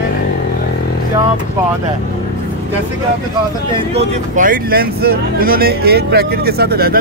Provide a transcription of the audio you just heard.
क्या बात है। जैसे कि आप दिखा सकते हैं इनको जी वाइड लेंस इन्होंने एक ब्रैकेट के साथ अलहदा।